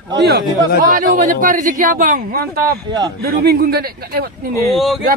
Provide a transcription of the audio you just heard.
Iya. Aduh, banyak kali rezeki abang. Mantap. Udah 2 minggu nggak lewat ini. Oh, gitu.